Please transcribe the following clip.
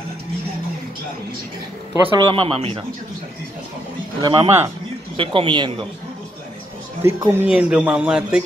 Tú vas a saludar a mamá, mira. Dile, mamá, estoy comiendo. Estoy comiendo, mamá, estoy